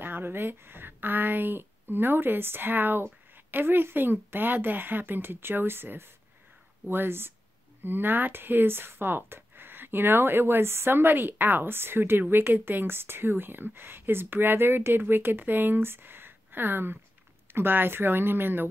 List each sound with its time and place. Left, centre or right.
0.0 s speech: right